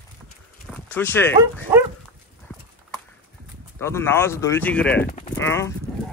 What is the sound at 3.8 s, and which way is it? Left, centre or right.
Speech, centre.